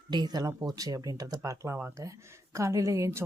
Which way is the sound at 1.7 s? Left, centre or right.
Right.